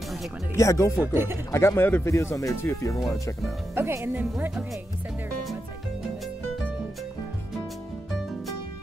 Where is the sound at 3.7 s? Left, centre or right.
Right.